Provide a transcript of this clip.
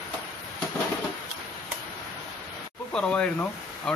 ഉപ്പ് കുറവായിരുന്നു.